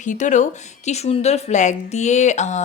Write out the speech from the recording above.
ভিতরেও কি সুন্দর ফ্ল্যাগ দিয়ে।